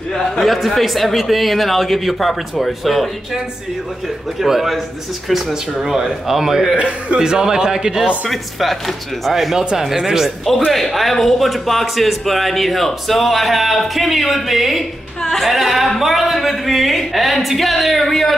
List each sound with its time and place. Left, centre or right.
0.4 s speech: centre
4.4 s a man's voice: centre
8.3 s a man's voice: centre
10.7 s speech: centre